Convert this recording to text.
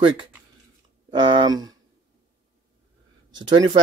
Quick. So 25.